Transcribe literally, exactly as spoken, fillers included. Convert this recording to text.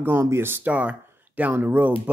Gonna be a star down the road. But